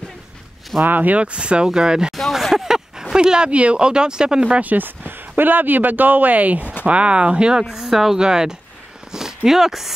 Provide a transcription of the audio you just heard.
Wow, he looks so good. Go away. We love you. Oh, don't step on the brushes. We love you, but go away. Wow, he looks so good. You look